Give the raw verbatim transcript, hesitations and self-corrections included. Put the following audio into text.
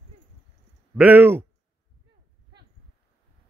Blue.